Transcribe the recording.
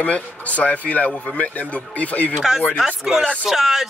So I feel like if we make them do, if even boarding school, school charge.